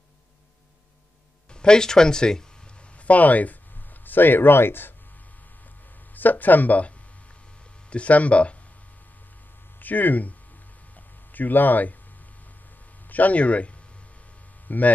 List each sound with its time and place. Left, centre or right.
1.5 s speech: centre
3.0 s speech: left
6.1 s speech: left
7.9 s speech: left
9.8 s speech: left
11.3 s speech: left
13.1 s speech: left
14.7 s speech: left